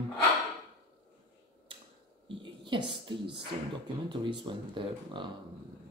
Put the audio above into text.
Yes, these documentaries, when they're